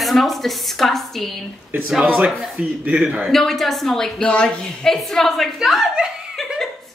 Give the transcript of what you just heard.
It smells disgusting. It smells like feet, dude. Right. No, it does smell like feet. No, I can't. It smells like feet.